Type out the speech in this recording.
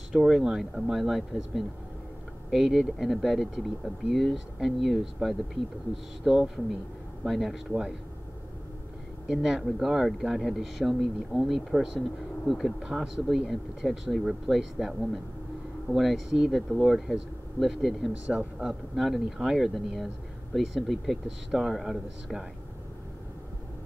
Storyline of my life has been aided and abetted to be abused and used by the people who stole from me my next wife. In that regard, God had to show me the only person who could possibly and potentially replace that woman. And when I see that the Lord has lifted himself up, not any higher than he is, but he simply picked a star out of the sky.